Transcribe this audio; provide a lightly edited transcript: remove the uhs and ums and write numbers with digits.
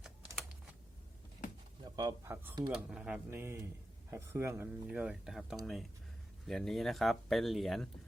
แล้วก็พระเครื่องนะครับ นี่พระเครื่องอันนี้เลยนะครับตรงนี้ เหรียญนี้นะครับ เป็นเหรียญ